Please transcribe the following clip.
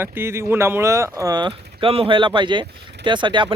ती उन्हामुळं कम व्हायला पाहिजे. त्यासाठी आपण.